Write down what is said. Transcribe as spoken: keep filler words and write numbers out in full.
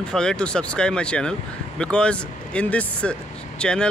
Forget to subscribe my channel, because in this channel.